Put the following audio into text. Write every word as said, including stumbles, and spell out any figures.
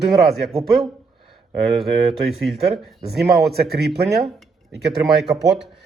Один раз я купив е, е, той фільтр, знімав оце кріплення, яке тримає капот.